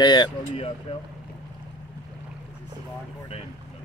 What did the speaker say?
Yeah. Is this the law enforcement?